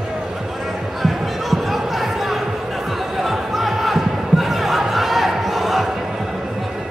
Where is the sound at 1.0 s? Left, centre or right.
Centre.